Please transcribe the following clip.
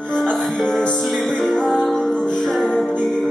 Ах, если бы я был волшебник.